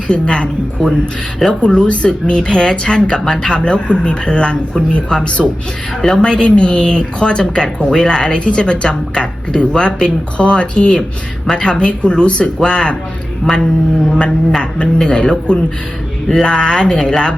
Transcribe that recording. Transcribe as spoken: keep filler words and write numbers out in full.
คืองานของคุณ แล้วคุณรู้สึกมี passion กับมันทำแล้วคุณมีพลัง คุณมีความสุข แล้วไม่ได้มีข้อจำกัดของเวลาอะไรที่จะมาจำกัด หรือว่าเป็นข้อที่มาทำให้คุณรู้สึกว่ามันมันหนักมันเหนื่อย แล้วคุณ ล้าเหนื่อยล้า